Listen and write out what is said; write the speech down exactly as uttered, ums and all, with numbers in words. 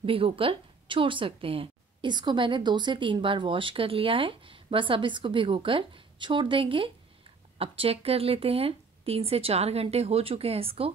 भिगोकर छोड़ सकते हैं। इसको मैंने दो से तीन बार वॉश कर लिया है। बस अब इसको भिगोकर छोड़ देंगे। अब चेक कर लेते हैं, तीन से चार घंटे हो चुके हैं इसको।